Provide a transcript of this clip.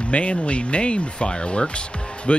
Manly named fireworks, the